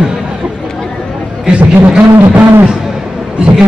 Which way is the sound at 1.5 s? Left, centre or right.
Right.